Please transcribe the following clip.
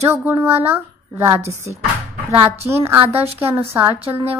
गुण वाला राजसिक, प्राचीन आदर्श के अनुसार चलने।